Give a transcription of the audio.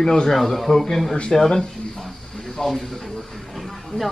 Nose around, is it poking or stabbing? No.